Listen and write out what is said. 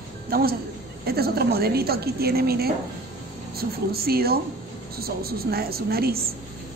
Este es otro modelito, aquí tiene, miren, su fruncido, su nariz.